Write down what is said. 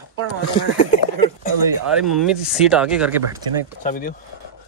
अरे यार mummy seat आगे करके बैठती है ना, चाबी दियो।